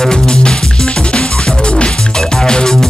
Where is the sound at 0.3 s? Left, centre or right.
Centre.